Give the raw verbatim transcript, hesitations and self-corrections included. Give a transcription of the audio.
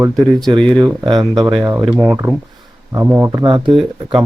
പോലത്തെ ഒരു ചെറിയൊരു എന്താ പറയുക ഒരു മോട്ടറും ആ മോട്ടറിനകത്ത്.